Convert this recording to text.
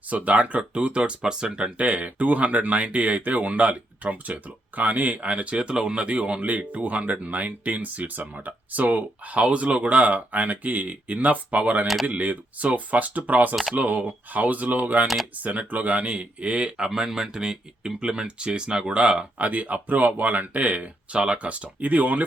So దాంట్లో 2/3% అంటే 290 అయితే ఉండాలి ట్రంప్ చేతిలో. కానీ ఆయన చేతిలో ఉన్నది ఓన్లీ 219 సీట్స్ అన్నమాట. సో హౌస్ లో కూడా ఆయనకి ఇన్నఫ్ పవర్ అనేది లేదు. So first process లో హౌస్ లో గానీ సెనెట్ లో గానీ ఏ అమెండ్మెంట్ ని ఇంప్లిమెంట్ చేసినా కూడా అది అప్రూవ్ అవ్వాలంటే చాలా కష్టం. ఇది ఓన్లీ.